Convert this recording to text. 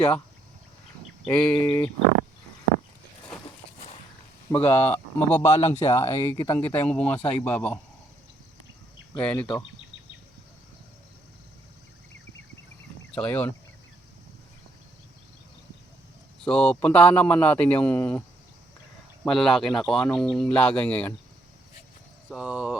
Siya, eh mababa lang siya, ay kitang kita yung bunga sa ibabaw. Gaya nito. Tsaka yun. So puntahan naman natin yung malalaki na kung anong lagay ngayon. So